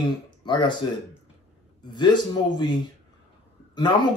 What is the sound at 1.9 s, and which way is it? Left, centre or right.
Speech, centre.